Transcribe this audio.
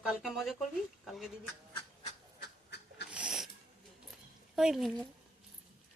কালকে মজা করবি, কালকে দিদি। ওই মিনু।